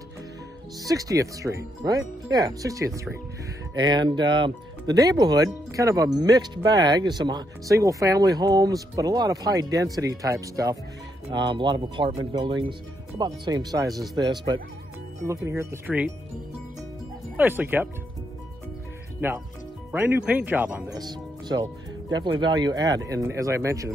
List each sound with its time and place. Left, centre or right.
0.8 s speech: centre
17.4 s speech: centre
19.9 s speech: centre